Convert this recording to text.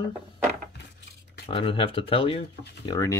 I don't have to tell you, you already